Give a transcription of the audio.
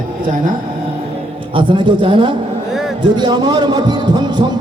চায় না? আছে না কেউ চায় না? যদি আমার মাটির ধন সম্পদ।